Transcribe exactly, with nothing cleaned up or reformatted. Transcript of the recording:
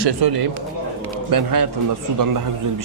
Şey söyleyeyim. Ben hayatımda sudan daha güzel bir